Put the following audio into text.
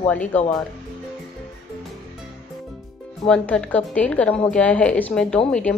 वाली गवार। 1/3 कप तेल गरम हो गया है। इसमें 2 मीडियम